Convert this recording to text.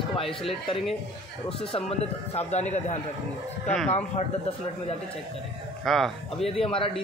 उसको आइसोलेट करेंगे और उससे संबंधित सावधानी का ध्यान रखेंगे। उसका काम हर 10-10 मिनट में जाके चेक करेंगे। हाँ। अब यदि हमारा